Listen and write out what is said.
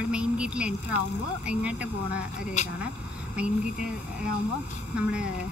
Main ഗേറ്റിൽ enter ആകുമ്പോൾ ഇങ്ങോട്ട് പോണ ഒരു ഇതാണ്. മെയിൻ ഗേറ്റ് ആകുമ്പോൾ നമ്മുടെ.